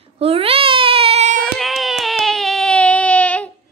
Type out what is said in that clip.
Hooray! Hooray!